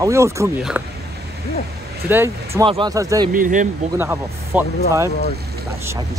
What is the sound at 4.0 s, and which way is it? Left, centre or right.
Speech, centre.